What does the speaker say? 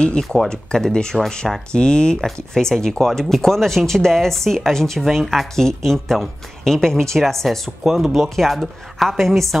E código. Cadê? Deixa eu achar aqui, Face ID código. E quando a gente desce, a gente vem aqui então em permitir acesso quando bloqueado, a permissão.